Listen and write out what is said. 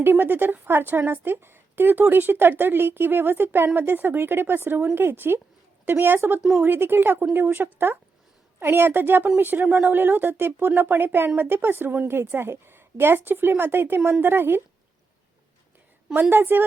थंडीमध्ये तर फार छान असते. तीळ थोडीशी तडतडली की व्यवस्थित पॅनमध्ये सगळीकडे पसरवून घ्यायची. तुम्ही यासोबत मोहरी देखील टाकून घेऊ शकता. आणि आता जे आपण मिश्रण बनवलेलं होतं ते पूर्णपणे पॅनमध्ये पसरवून घ्यायचं आहे. गॅसची फ्लेम आता इथे मंद राहील. मंद आचेवर.